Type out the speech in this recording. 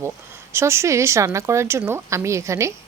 শস্য ইলিশ রান্না করার জন্য আমি এখানে